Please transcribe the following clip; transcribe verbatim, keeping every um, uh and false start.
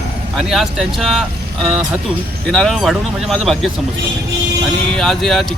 आणि आज त्यांच्या अ, हातून हे नारळ वाढवणं म्हणजे माझं भाग्यच समजतो मी. आणि आज या ठिकाणी.